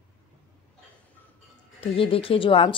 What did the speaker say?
तो ये देखिए जो आम